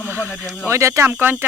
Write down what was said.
โอ้ย เดี๋ยวจ้ำก่อนจ้ะ